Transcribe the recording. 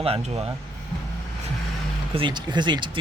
안 좋아. 그래서 일찍.